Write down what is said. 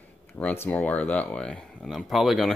Run some more wire that way. And I'm probably gonna